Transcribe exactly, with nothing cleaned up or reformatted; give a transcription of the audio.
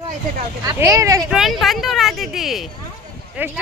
ए restaurant बंद हो रहा दीदी।